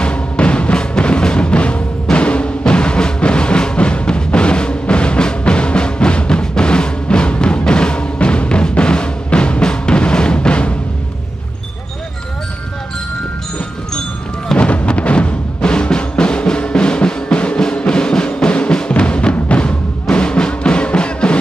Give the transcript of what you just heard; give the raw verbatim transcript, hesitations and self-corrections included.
(no speech)